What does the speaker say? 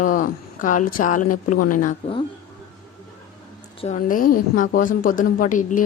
కాళ్ళు చాలా నొప్పులుగా ఉన్నాయి నాకు. చూడండి, మా కోసం పొద్దున పూట ఇడ్లీ.